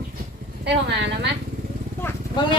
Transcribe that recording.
ใส่ของงานนะมะ เบิ่งแน่